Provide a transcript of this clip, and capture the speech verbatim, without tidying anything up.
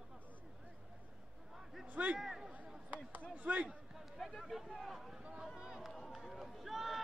Swing! Swing!